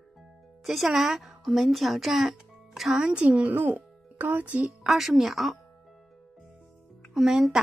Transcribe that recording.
接下来我们挑战长颈鹿高级20秒，我们打。